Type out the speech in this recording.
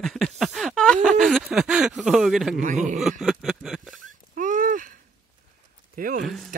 Ô, cái thằng ngu. Thế mà.